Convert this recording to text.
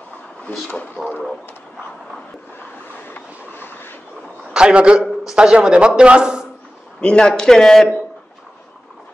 嬉しかった、あれは。開幕スタジアムで待ってます。みんな来てね。